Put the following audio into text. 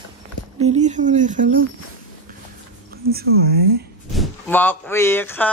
ลิลี่ทำอะไรคะลูก คนสวย Vlog week ค่ะ